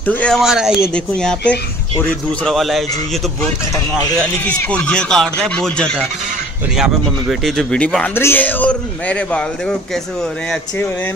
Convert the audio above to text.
तो ये हमारा है, ये देखो यहाँ पे। और ये दूसरा वाला है जो, ये तो बहुत खतरनाक है, यानी कि इसको ये काट रहा है बहुत ज़्यादा। और यहाँ पे मम्मी बेटी जो बीड़ी बांध रही है। और मेरे बाल देखो कैसे हो रहे हैं, अच्छे हो रहे हैं।